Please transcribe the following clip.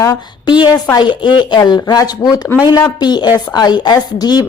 PSI AL Rajput, મહિલા PSI SD.